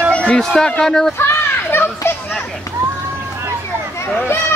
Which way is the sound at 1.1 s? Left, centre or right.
Left.